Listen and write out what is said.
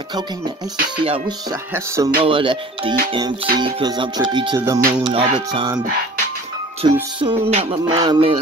Cocaine and ecstasy, I wish I had some more of that DMT, 'cause I'm trippy to the moon all the time. Too soon out my mind, man.